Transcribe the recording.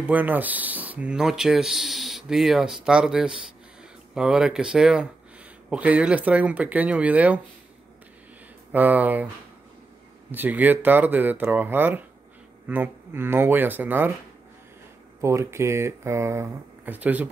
Buenas noches, días, tardes, la hora que sea. Ok, hoy les traigo un pequeño video. Llegué tarde de trabajar, no voy a cenar porque estoy